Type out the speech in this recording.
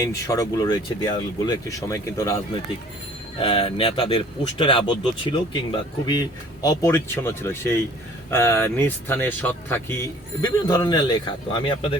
সড়কগুলো রয়েছে, দেয়ালগুলো একটি সময় কিন্তু রাজনৈতিক নেতাদের পোস্টারে আবদ্ধ ছিল কিংবা খুবই অপরিচ্ছন্ন ছিল। সেই নিজ স্থানে সৎ থাকি, বিভিন্ন ধরনের লেখা। তো আমি আপনাদের